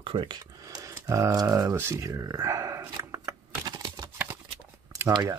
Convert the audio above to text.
Quick. Let's see here. Oh yeah,